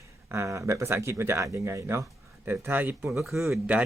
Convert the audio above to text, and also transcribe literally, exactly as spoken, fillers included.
อ่าแบบภาษาอังกฤษมันจะอ่านยังไงเนาะแต่ถ้าญี่ปุ่นก็คือ